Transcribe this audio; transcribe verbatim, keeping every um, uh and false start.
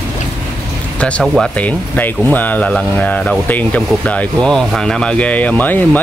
Cá sấu hỏa tiễn, đây cũng là lần đầu tiên trong cuộc đời của Hoàng Nam a giê mới mới.